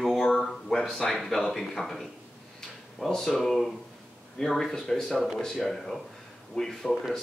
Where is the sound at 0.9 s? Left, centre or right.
Centre.